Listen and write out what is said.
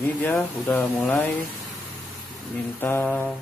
Ini dia udah mulai minta.